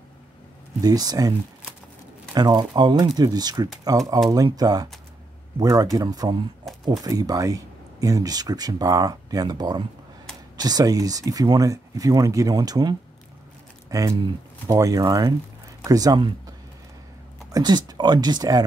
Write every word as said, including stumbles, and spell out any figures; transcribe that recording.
This and and I'll, I'll link the description. I'll, I'll link the where I get them from off eBay in the description bar down the bottom. Just so you, if you want to if you want to get onto them and buy your own, because um, I just I just out.